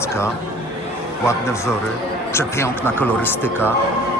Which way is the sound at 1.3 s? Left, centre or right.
Centre.